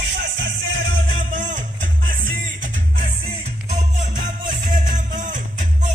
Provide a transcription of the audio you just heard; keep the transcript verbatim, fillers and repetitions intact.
Passa cerol na mão, assim, assim, vou botar você na mão.